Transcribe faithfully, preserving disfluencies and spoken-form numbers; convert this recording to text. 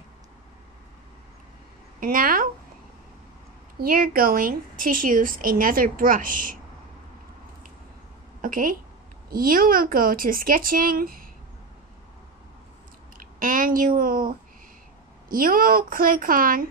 And now you're going to choose another brush. Okay, you will go to sketching and you will you will click on.